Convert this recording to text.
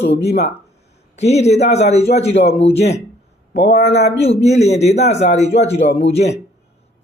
ဆိုပြီးမှ ခရီးဒေသစာရီကြွချီတော်မူခြင်း၊ ပဝါရဏပြုပြီးလျင် ဒေသစာရီကြွချီတော်မူခြင်း။